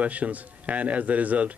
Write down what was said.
Questions, and as the result,